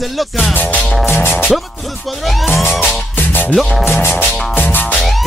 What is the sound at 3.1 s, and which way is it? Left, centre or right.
Music, left.